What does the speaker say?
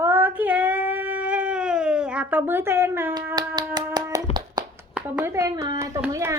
อเค อ่ะตบมือตัวเองหน่อย ตบมือตัวเองหน่อยตบมือยัง